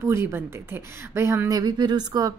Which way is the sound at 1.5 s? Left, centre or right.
Right.